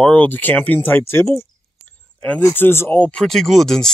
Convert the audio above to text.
Borrowed camping type table, and it is all pretty good and